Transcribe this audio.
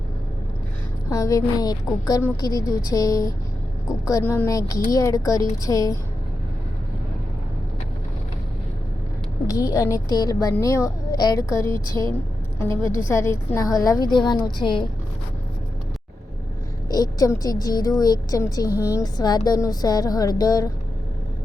હવે મેં એક કુકર મૂકી દીધું છે. કુકરમાં મેં ઘી એડ કર્યું છે. ઘી અને તેલ બંને એડ કર્યું છે અને બધું સારી રીતના હલાવી દેવાનું છે. 1 ચમચી જીરું, 1 ચમચી હિંગ, સ્વાદ અનુસાર હળદર.